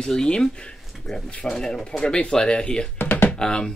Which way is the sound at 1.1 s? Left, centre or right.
Centre.